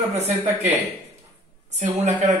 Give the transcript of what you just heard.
Representa que, según las características